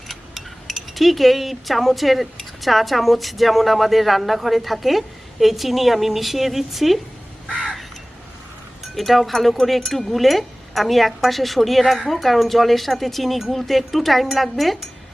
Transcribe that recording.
ঠিক এই চামচের চা চামচ যেমন আমাদের রান্নাঘরে থাকে, এই চিনি আমি মিশিয়ে দিচ্ছি। এটাও ভালো করে একটু গুলে আমি এক পাশে সরিয়ে রাখবো, কারণ জলের সাথে চিনি গুলতে একটু টাইম লাগবে।